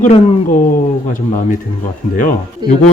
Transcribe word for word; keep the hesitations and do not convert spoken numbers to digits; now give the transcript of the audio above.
동그란 거가 좀 마음에 드는 것 같은데요. 네. 요거.